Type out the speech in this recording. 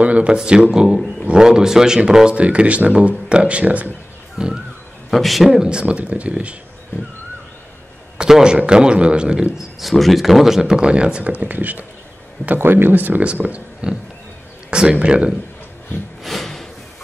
Соломину подстилку, воду, все очень просто. И Кришна был так счастлив. Вообще он не смотрит на эти вещи. Кто же, кому же мы должны, говорит, служить, кому должны поклоняться, как не Кришне? Такой милостивый Господь к своим преданным.